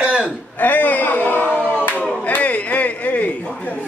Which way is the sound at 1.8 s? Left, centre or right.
Left.